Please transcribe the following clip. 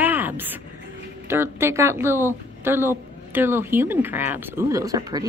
Crabs. They got little, they're little human crabs. Ooh, those are pretty.